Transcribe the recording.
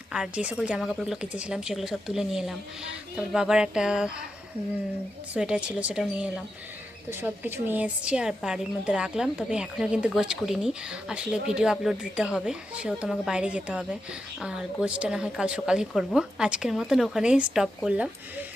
আর যে সকল জামা কাপড়গুলো কেচেছিলাম সেগুলো সব তুলে নিয়ে এলাম। তারপর বাবার একটা সোয়েটার ছিল, সেটাও নিয়ে এলাম। তো সব কিছু নিয়ে এসেছি আর বাড়ির মধ্যে রাখলাম। তবে এখনও কিন্তু গোছ করিনি, আসলে ভিডিও আপলোড দিতে হবে, সেহেতু আমাকে বাইরে যেতে হবে। আর গোছটা না হয় কাল সকালেই করব। আজকের মতন ওখানেই স্টপ করলাম।